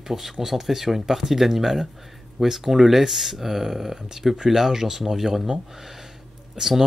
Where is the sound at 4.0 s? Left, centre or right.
Centre.